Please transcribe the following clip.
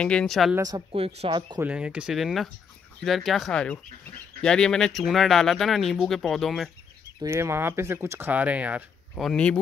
इंशाल्लाह सबको एक साथ खोलेंगे किसी दिन ना। इधर क्या खा रहे हो यार? ये मैंने चूना डाला था ना नींबू के पौधों में, तो ये वहाँ पे से कुछ खा रहे हैं यार। और नींबू।